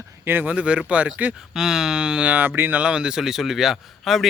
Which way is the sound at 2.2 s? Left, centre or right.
Right.